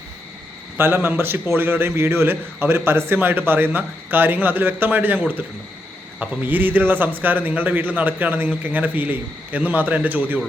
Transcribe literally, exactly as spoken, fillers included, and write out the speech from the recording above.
പല മെമ്പർഷിപ്പ് പോളികളുടെയും വീഡിയോയിൽ അവർ പരസ്യമായിട്ട് പറയുന്ന കാര്യങ്ങൾ അതിൽ വ്യക്തമായിട്ട് ഞാൻ കൊടുത്തിട്ടുണ്ട്. അപ്പം ഈ രീതിയിലുള്ള സംസ്കാരം നിങ്ങളുടെ വീട്ടിൽ നടക്കുകയാണെങ്കിൽ നിങ്ങൾക്ക് എങ്ങനെ ഫീൽ ചെയ്യും എന്ന് മാത്രമേ എന്റെ ചോദ്യമുള്ളൂ.